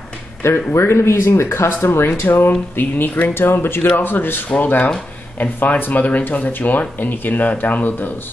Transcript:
We're going to be using the custom ringtone, the unique ringtone, but you could also just scroll down and find some other ringtones that you want, and you can download those.